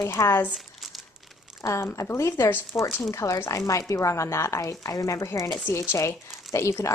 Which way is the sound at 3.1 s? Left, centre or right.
Left.